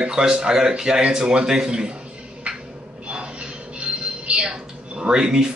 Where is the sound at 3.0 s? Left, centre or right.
Right.